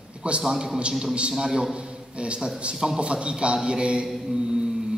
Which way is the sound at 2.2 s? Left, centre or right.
Right.